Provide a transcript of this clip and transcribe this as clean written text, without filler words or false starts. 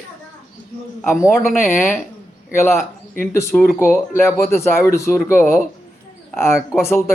ఆ మూటని ఇలా ఇంటి సూరుకో లేకపోతే సావిడి సూరుకో ఆ కొసలతో.